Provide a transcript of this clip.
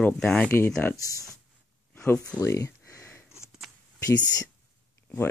Little baggie that's hopefully piece. What?